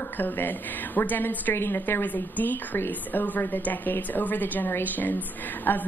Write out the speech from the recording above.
COVID, were demonstrating that there was a decrease over the decades, over the generations of